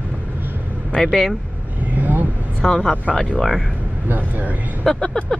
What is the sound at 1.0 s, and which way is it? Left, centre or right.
Speech, centre.